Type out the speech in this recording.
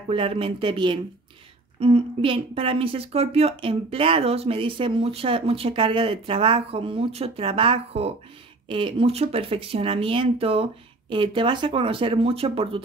Espectacularmente bien. Bien, para mis Escorpio empleados me dice mucha, mucha carga de trabajo, mucho trabajo, mucho perfeccionamiento. Te vas a conocer mucho por tu